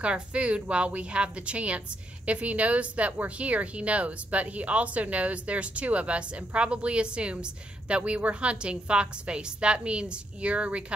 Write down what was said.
Our food while we have the chance. If he knows that we're here, he knows, but he also knows there's two of us and probably assumes that we were hunting Foxface. That means you're